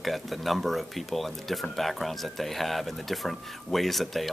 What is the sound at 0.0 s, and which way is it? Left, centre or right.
Speech, centre.